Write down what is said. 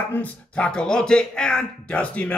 Buttons, Tecolote, and Dusty